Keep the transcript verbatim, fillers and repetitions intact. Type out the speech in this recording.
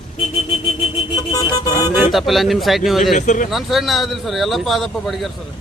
ನಿಮ್ದೇನು ತಪ್ಪಿಲ್ಲ, ನಿಮ್ಮ ಸೈಡ್ ನೀವು ಅದಿರಿ. ನನ್ನ ಸೈಡ್ ನಾ ಅದಿಲ್ಲ ಸರ್, ಎಲ್ಲಪ್ಪ ಆದಪ್ಪ ಬಡಿಗೇರ್ ಸರ್.